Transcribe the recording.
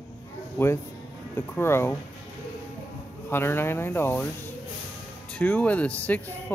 with the crow, $199. Two of the 6